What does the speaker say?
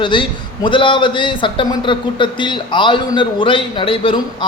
முதலாவது சட்டமன்ற கூட்டத்தில் ஆளுநர் உரை நடைபெறும்.